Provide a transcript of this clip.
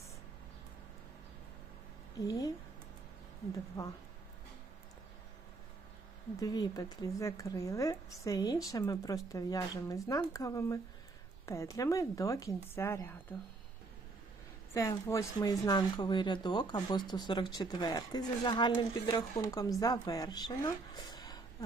І два. Дві петлі закрили, все інше ми просто в'яжемо ізнанковими петлями до кінця ряду. Це восьмий ізнанковий рядок або 144 за загальним підрахунком завершено.